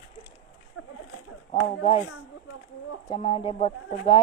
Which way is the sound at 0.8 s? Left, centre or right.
Left.